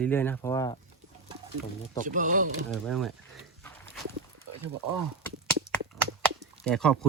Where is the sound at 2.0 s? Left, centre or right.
Centre.